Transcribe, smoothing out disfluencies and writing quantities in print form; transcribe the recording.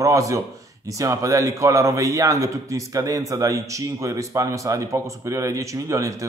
Ambrosio insieme a Padelli, Kolarov e Young, tutti in scadenza dai 5, il risparmio sarà di poco superiore ai 10 milioni. Il